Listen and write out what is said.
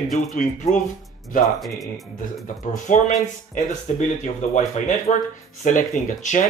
Do to improve the performance and the stability of the Wi-Fi network, selecting a channel.